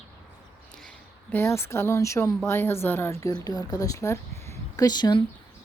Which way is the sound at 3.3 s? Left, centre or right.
Left.